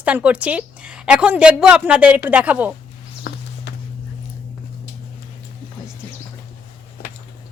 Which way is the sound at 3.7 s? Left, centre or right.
Left.